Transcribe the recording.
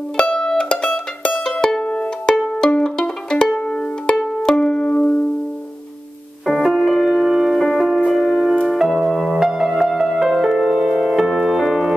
(no speech)